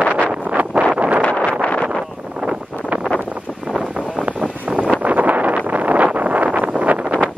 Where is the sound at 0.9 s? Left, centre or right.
Right.